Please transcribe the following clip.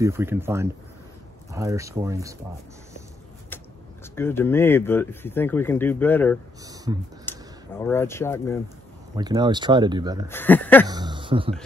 See if we can find a higher scoring spot. Looks good to me, but if you think we can do better, I'll ride shotgun. We can always try to do better.